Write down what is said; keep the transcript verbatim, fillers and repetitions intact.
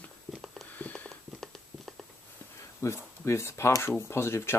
With, with partial positive charge.